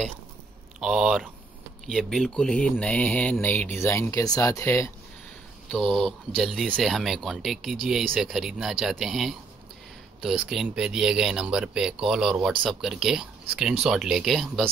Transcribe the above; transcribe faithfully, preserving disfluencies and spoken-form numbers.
और ये बिल्कुल ही नए हैं, नई डिज़ाइन के साथ है। तो जल्दी से हमें कांटेक्ट कीजिए, इसे ख़रीदना चाहते हैं तो स्क्रीन पे दिए गए नंबर पे कॉल और व्हाट्सअप करके स्क्रीनशॉट लेके बस।